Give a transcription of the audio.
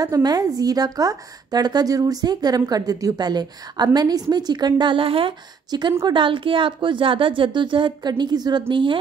तो मैं ज़ीरा का तड़का ज़रूर से गर्म कर देती हूँ पहले। अब मैंने इसमें चिकन डाला है। चिकन को डाल के आपको ज़्यादा जद्दोजहद करने की ज़रूरत नहीं है।